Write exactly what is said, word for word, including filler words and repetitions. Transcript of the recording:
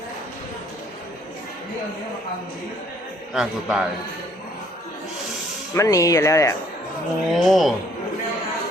อ่ะกูตาย มันหนีอยู่แล้วแหละ โอ้